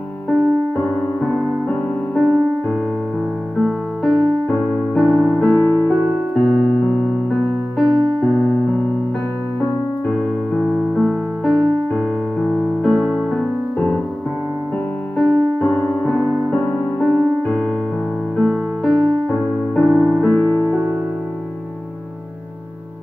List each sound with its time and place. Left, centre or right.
1.7 s music: centre
3.6 s music: centre
4.9 s keyboard: centre
7.9 s keyboard: right
8.2 s electric piano: centre
10.0 s music: centre
10.7 s music: centre
15.1 s keyboard: left
18.4 s music: centre